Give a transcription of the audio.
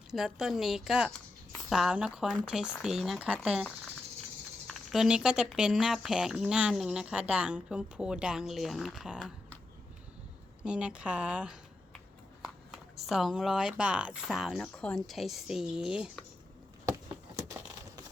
แล้วต้นนี้ก็สาวนครชัยศรีนะคะ แต่ ตัวนี้ก็จะเป็นหน้าแผงอีกหน้าหนึ่งนะคะ ด่างชมพูด่างเหลืองนะคะ นี่นะคะ200 บาทสาวนครชัยศรี